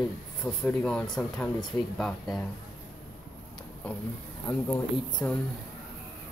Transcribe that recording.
For video on sometime this week about that. I'm gonna eat some.